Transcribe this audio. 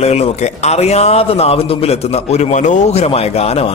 ുമൊക്കെ അറിയാതെ നാവിൻ തുമ്പിലെത്തുന്ന ഒരു മനോഹരമായ ഗാനമാണ്.